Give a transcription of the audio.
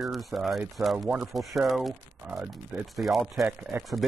It's a wonderful show. It's the Alltech Exhibition.